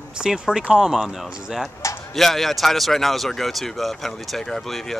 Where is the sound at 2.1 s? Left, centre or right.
Centre.